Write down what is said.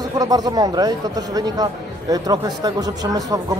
Akurat bardzo mądre i to też wynika trochę z tego, że Przemysław.